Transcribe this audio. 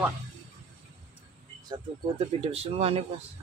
Satu kutub hidup semua nih bos.